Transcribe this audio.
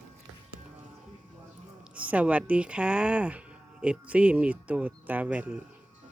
สวัสดีค่ะ FC มีโตตาแว่น